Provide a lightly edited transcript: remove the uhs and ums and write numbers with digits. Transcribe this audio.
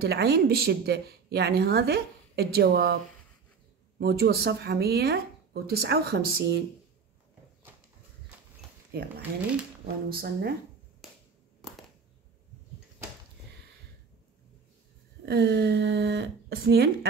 العين بشدة. يعني هذا الجواب موجود صفحة 159. يلا عيني وين وصلنا؟ 2.